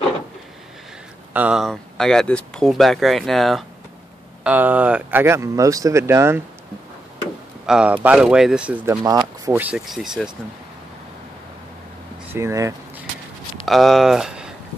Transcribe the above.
I got this pulled back right now. I got most of it done. By the way, this is the Mach 460 system. You see there?